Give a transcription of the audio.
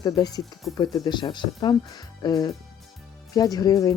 Де сітки купити дешевше. Там 5 гривень.